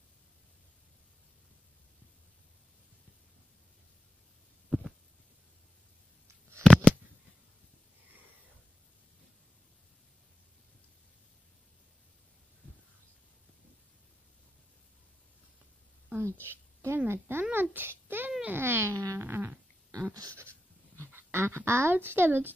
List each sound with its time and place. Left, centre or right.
6.7 s a sound: left
16.2 s a woman's voice: right
17.5 s a child's voice: right
18.5 s speech: right
20.0 s a sound: right
21.0 s speech: right
21.9 s speech: right